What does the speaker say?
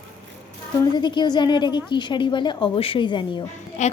তোমরা যদি কেউ জানো এটাকে কী শাড়ি বলে, অবশ্যই জানিও।